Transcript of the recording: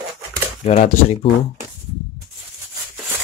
200.000.